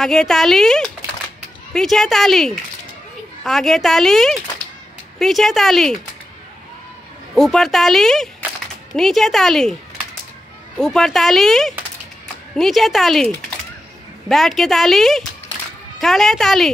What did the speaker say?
आगे ताली, पीछे ताली, आगे ताली, पीछे ताली, ऊपर ताली, नीचे ताली, ऊपर ताली, नीचे ताली, बैठ के ताली, खड़े ताली।